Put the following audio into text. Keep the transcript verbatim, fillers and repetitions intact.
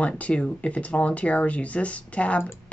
Want to, if it's volunteer hours, use this tab.